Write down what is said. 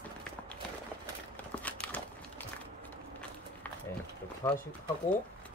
네, 이렇게 하고.